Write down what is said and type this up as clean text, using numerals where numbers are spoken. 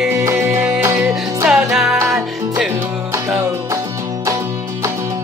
So not to go.